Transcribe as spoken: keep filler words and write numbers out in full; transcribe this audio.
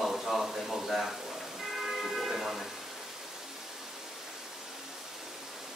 Màu cho cái màu da của chú Pokemon này.